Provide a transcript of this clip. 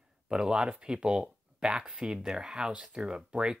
But a lot of people backfeed their house through a breaker.